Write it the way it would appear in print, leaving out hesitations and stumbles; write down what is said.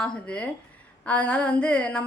ஆகுது. அதனால் வந்து நம்ம.